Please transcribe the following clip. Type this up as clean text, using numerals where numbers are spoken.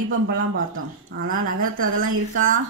பம்பெல்லாம் பார்த்தோம். ஆனால் நகரத்தில் அதெல்லாம் இருக்கா?